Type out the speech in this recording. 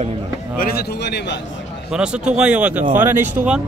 Birisi tug'an emas. Bunisi tug'an yo'q ekan. Qora nechi tug'an?